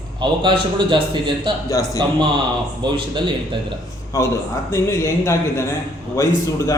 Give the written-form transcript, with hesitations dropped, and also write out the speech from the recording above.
ಅವಕಾಶಗಳು ಜಾಸ್ತಿ ಇದೆ ಅಂತ ಜಾಸ್ತಿ ಇದೆ. ತಮ್ಮ ಭವಿಷ್ಯದಲ್ಲಿ ಹೇಳ್ತಾ ಇದ್ದೀರಾ. ಹೌದು, ಆತನ ಇನ್ನೂ ಹೆಂಗಾಗಿದ್ದಾನೆ, ವಯಸ್ಸು ಹುಡುಗ.